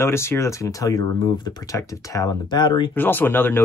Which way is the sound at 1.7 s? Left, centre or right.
Left.